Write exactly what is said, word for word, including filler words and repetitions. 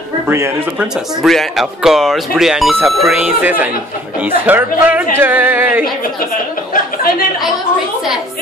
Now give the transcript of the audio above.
Brienne is a princess. Brienne, of course, Brienne is a princess and it's her birthday. And then I'm a princess.